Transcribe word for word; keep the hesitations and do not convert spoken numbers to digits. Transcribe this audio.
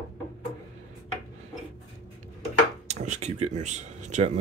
Just keep getting yours gently.